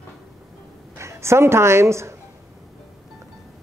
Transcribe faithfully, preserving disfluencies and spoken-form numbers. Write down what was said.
Sometimes.